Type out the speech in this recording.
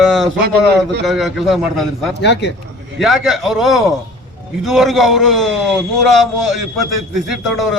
ಸೋಮವಾರ ಕೆಲಸ ಮಾಡ್ತಾ ಇದ್ರಿ ಸರ್. ಯಾಕೆ? ಯಾಕೆ ಅವರು ಇದುವರೆಗೂ ಅವರು 125 ಸೀಟ್ ತಗೊಂಡವರು.